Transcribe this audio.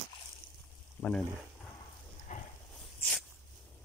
Mana dia?